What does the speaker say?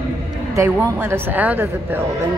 They won't let us out of the building.